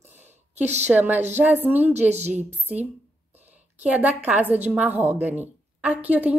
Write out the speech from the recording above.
Que chama Jasmine de Egipce, que é da Casa de Mahogany. Aqui eu tenho